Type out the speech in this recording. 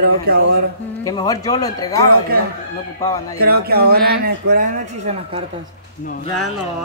Creo que ahora. Que mejor yo lo entregaba, no ocupaba a nadie. Creo que ahora en la escuela no existen las cartas. No. Ya no.